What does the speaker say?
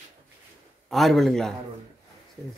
6 பல்லுங்களா? 6 பல்லு. சரி.